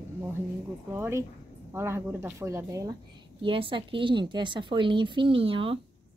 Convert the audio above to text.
Morning Glory. Ó a largura da folha dela. E essa aqui, gente, essa folhinha fininha, ó.